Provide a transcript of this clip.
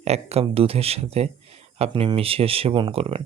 এক কাপ দুধের সাথে আপনি মিশিয়ে সেবন করবেন।